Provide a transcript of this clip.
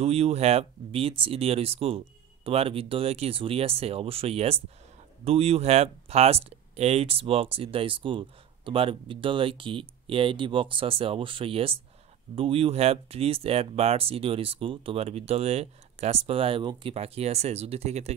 Do you have bins in your school? তোমার বিদ্যালয়ে কি ঝুড়ি আছে? অবশ্যই yes. Do you have first aids box in the school? তোমার বিদ্যালয়ে কি এইডি বক্স আছে? অবশ্যই yes. Do you have trees and birds in your school? তোমার বিদ্যালয়ে গাছপালা এবং কি পাখি আছে? যদি থেকে থাকে।